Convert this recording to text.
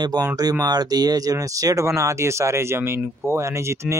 Boundary मार दी है, जिन्होंने सेट बना दिए सारे जमीन को, यानी जितने।